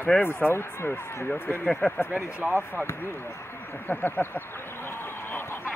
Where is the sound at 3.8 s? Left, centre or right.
Left.